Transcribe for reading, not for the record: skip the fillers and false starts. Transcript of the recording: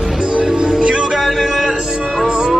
You got this.